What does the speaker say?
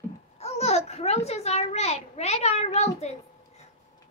Oh look, roses are red, red are roses.